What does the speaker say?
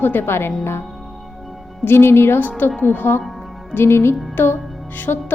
হতে পারেন না। যিনি নিরস্ত কুহক, যিনি নিত্য সত্য।